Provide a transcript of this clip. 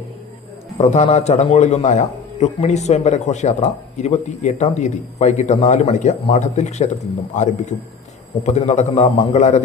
പ്രധാന ചടങ്ങുകളിലൊന്നായ രുക്മിണി സ്വയംവര ഘോഷയാത്ര 28-ാം തീയതി വൈകിട്ട് 4 മണിക്ക് മഠത്തിൽ ക്ഷേത്രത്തിൽ നിന്നും ആരംഭിക്കും. 30-ന് നടക്കുന്ന മംഗളാരതി.